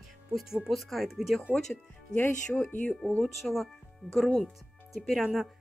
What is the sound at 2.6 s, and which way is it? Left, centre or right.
Speech, left.